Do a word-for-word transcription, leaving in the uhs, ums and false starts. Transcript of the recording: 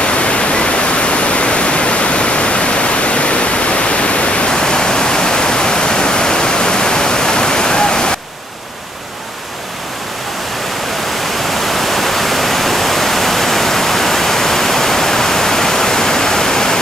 (no speech)